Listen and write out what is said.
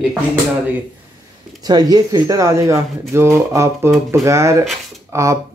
एक ये चीज़ आ जाएगी। अच्छा, ये फ़िल्टर आ जाएगा जो आप बगैर आप।